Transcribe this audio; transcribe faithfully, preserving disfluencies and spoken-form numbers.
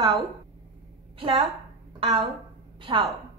Plow, plow, plow.